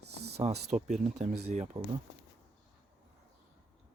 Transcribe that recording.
Sağ stop yerinin temizliği yapıldı.